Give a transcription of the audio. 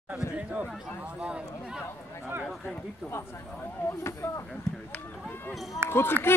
Goed gekiept.